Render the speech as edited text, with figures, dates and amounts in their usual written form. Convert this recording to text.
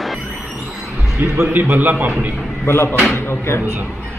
ಇದು ಬಂದು ಬಲ್ಲ ಪಾಪಡಿ. ಬಲ್ಲ ಪಾಪಡಿ, ಓಕೆ. ಹೌದು ಸರ್.